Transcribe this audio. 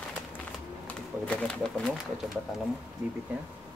Polybagnya sudah penuh, saya coba tanam bibitnya.